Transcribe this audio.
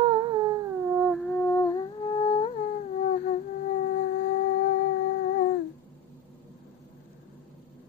(no speech)